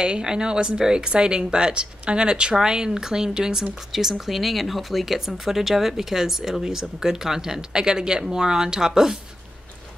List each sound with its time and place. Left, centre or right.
0.0 s speech: centre